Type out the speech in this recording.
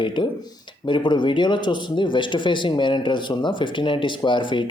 మీరు ఇప్పుడు వీడియోలో చూస్తుంది west facing main entrance ఉన్న 1590 స్క్వేర్ ఫీట్.